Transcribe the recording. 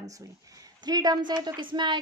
हुई। 3 टर्म्स है तो किस में आएगा?